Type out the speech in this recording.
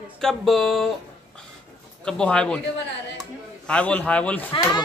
कब्बो कब्बो हाय बोल, हाय बोल, हाय बोल।